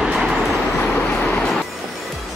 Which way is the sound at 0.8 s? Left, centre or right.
Centre.